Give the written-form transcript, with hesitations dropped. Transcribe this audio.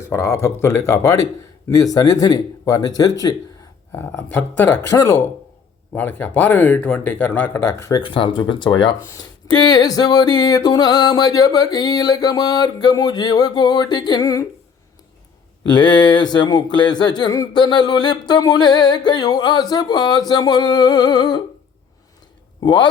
భక్తుల్ని కాపాడి నీ సన్నిధిని వారిని చేర్చి భక్త రక్షణలో వాళ్ళకి అపారమైనటువంటి కరుణాకటాక్షీక్షణాలు చూపించవయ్యా. కేశవనీతు నామ జప కీలక మార్గము జీవకోటికిన్ లేశము క్లేశ చింతనలు లిప్తము లేకయు ఆశపాశముల్.